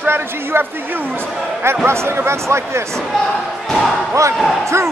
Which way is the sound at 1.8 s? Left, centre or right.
Right.